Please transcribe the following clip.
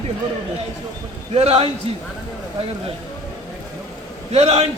बरोबर. 1380. काय करताय? 1380.